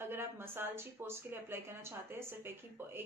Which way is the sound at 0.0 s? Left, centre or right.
Right.